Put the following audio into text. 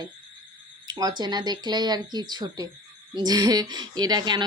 অচেনা দেখলেই আর কি ছোটে যে এরা কেন।